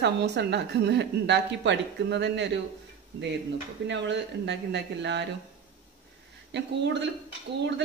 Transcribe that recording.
സമൂസ ഉണ്ടാക്കി പഠിക്കുന്നത് തന്നെ ഒരു ഇതായിരുന്നു. അപ്പോൾ പിന്നെ നമ്മൾ ഉണ്ടാക്കി ഉണ്ടാക്കി എല്ലാവരും, ഞാൻ കൂടുതൽ കൂടുതൽ.